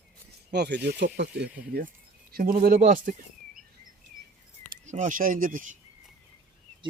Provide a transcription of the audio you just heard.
Mahvediyor. Toprak da yapabiliyor. Şimdi bunu böyle bastık. Şunu aşağı indirdik.